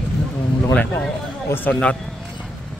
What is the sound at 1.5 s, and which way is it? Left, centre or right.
Speech, left.